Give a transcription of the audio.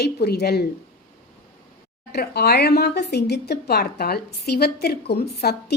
புரிதல். சற்று ஆழமாக சிந்தித்துப் பார்த்தால் சிவத்திற்கும் சக்தி.